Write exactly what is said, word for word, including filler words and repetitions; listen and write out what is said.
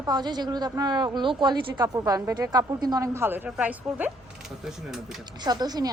পাওয়া যায় যেগুলোতে আপনার লো কোয়ালিটির কাপড় পাবেন, বাট এটার কাপড় কিন্তু অনেক ভালো। এটার প্রাইস পড়বে সতেরোশো নিরানব্বই টাকা। সতেরোশো।